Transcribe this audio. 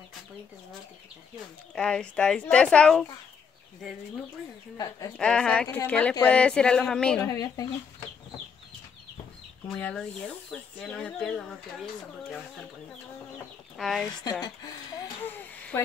La campanita de notificación. Ahí está. ¿Y usted, Saúl? Ajá, ¿qué les puede decir a los amigos? Como ya lo dijeron, pues que no se pierdan lo que viene, porque va a estar bonito. Ahí está. Pues.